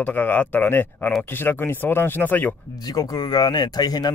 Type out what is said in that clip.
とかがあったらね、岸田君に相談しなさいよ。自国がね、大変な